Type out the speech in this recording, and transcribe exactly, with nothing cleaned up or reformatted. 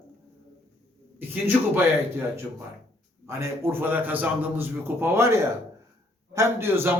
İkinci kupaya ihtiyacım var. Hani Urfa'da kazandığımız bir kupa var ya. Hem diyor zaman.